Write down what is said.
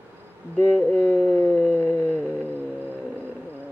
で、